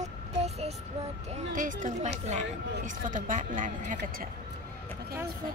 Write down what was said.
This is what This is the wetland. It's for the wetland habitat. Okay, it's.